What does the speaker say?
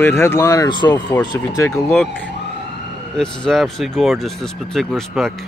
Headliner and so forth. So if you take a look, this is absolutely gorgeous, this particular spec.